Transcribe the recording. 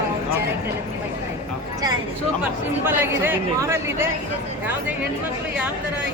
Character ಎಲ್ಲ ತುಂಬ ಇಷ್ಟ ಆಯ್ತು, ಚೆನ್ನಾಗಿದೆ. ಸೂಪರ್, ಸಿಂಪಲ್ ಆಗಿದೆ, ಮಾರಲ್ ಇದೆ. ಯಾವುದೇ ಹೆಣ್ಮಕ್ಳು ಯಾವ ಥರ.